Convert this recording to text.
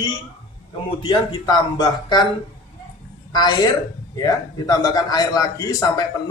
Kemudian ditambahkan air ya, ditambahkan air lagi sampai penuh.